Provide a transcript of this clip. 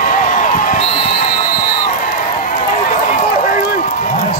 That's